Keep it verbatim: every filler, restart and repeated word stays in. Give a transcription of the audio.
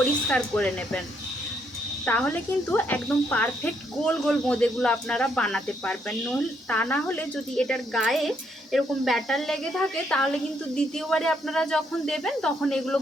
পরিষ্কার করে নেবেন, তাহলে কিন্তু একদম পারফেক্ট গোল গোল বোঁদেগুলো আপনারা বানাতে পারবেন। নইলে তা না হলে যদি এটার গায়ে এরকম ব্যাটার লেগে থাকে, তাহলে কিন্তু দ্বিতীয়বারে আপনারা যখন দেবেন তখন এগুলো।